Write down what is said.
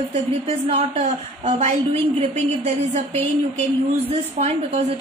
If the grip is not, while doing gripping, if there is a pain, you can use this point because it